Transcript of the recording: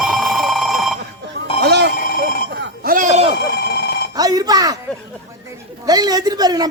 Hello hello hello. இருப்பா, லைன்ல எத்தனை பேருக்கு நான்.